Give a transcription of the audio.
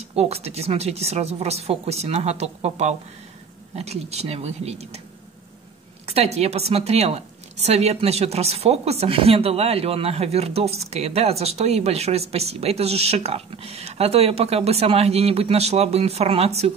О, кстати, смотрите, сразу в расфокусе ноготок попал. Отлично выглядит. Кстати, я посмотрела. Совет насчет расфокуса мне дала Алена Гавердовская, да, за что ей большое спасибо. Это же шикарно. А то я пока бы сама где-нибудь нашла бы информацию,